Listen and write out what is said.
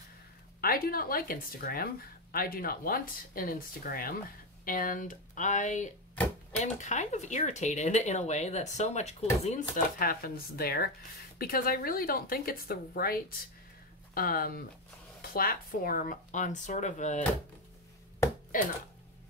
I do not like Instagram. I do not want an Instagram, and I am kind of irritated in a way that so much cool zine stuff happens there, because I really don't think it's the right platform on sort of an